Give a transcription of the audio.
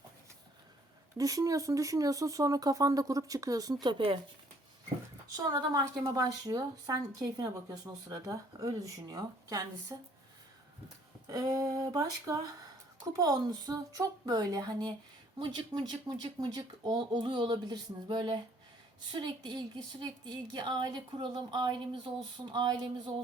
Düşünüyorsun, düşünüyorsun, sonra kafanda kurup çıkıyorsun tepeye. Sonra da mahkeme başlıyor. Sen keyfine bakıyorsun o sırada. Öyle düşünüyor kendisi. Başka kupa onlusu çok böyle hani mıcık mıcık mıcık mıcık oluyor olabilirsiniz. Böyle sürekli ilgi, sürekli ilgi, aile kuralım, ailemiz olsun, ailemiz olsun.